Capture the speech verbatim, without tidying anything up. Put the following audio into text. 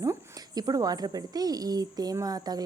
ఇప్పుడు వాటర్ పెడితే ఈ తేమ తగల.